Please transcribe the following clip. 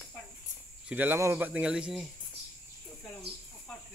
Sudah lama Bapak tinggal di sini? Dalam apa?